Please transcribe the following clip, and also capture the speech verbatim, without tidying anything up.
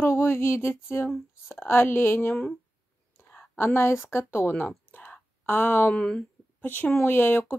Вы видите, с оленем. Она из коттона. А почему я ее купила?